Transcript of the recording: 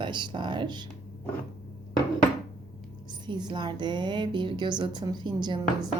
Arkadaşlar. Sizler de bir göz atın fincanınıza.